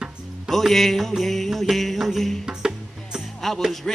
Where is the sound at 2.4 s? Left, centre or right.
Centre.